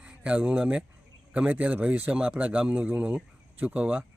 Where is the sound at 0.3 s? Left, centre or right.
Centre.